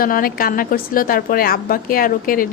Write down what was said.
অনেক কান্না করছিল। তারপরে আব্বাকে আর ওকে রেডি।